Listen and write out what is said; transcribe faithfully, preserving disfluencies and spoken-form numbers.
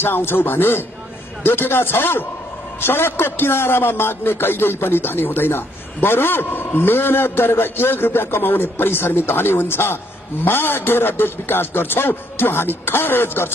आउँछौ भने देखेका छौ, सडकको किनारामा माग्ने कहिल्यै पनि धनी हुँदैन, बरु मेहनत गरेर एक रुपियाँ कमाउने परिश्रमी धनी हुन्छ। मागेर देश विकास गर्छौ, त्यो हामी खारेज गर्छौँ।